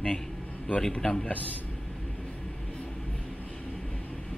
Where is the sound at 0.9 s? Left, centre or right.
Left.